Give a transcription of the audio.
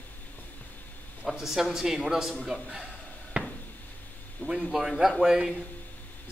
Up to 17, what else have we got? The wind blowing that way.